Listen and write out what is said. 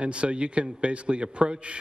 And so you can basically approach